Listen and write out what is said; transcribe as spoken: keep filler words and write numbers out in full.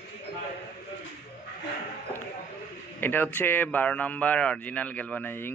এটা হচ্ছে বারো number original galvanising.